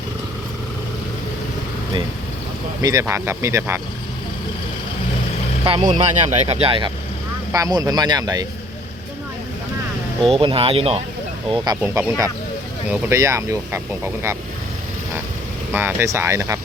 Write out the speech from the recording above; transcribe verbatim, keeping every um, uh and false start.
นี่ มีแต่ผักครับมีแต่ผัก ป้ามุ่นมาย่ามไหนครับยายครับ ป้ามุ่นเพิ่นมาย่ามไหน โอ้เพิ่นหาอยู่เนาะโอ้ครับผมขอบคุณครับเออเพิ่นไปย่ามอยู่ครับผมขอบคุณครับ อ่ะมาสายๆนะครับ